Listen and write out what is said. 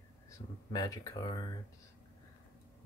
Some magic cards.